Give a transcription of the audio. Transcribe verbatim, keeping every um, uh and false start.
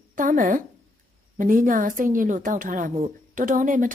သားမန်မနေ့ညစိတ်ညစ်လို့သောက်ထားတာမို့တော်တော်နဲ့မ